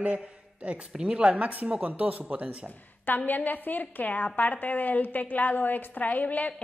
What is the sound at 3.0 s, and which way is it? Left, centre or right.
A woman's voice, left.